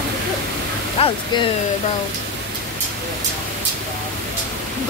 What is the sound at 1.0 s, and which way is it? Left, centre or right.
Speech, left.